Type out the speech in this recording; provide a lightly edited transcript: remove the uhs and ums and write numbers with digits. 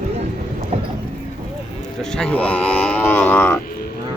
এটা শাহিওয়াল।